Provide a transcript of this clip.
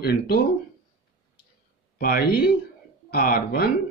Into pi r1.